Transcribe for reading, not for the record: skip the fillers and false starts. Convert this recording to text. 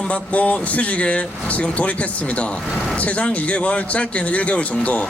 받고 휴직에 지금 돌입했습니다. 최장 2개월, 짧게는 1개월 정도.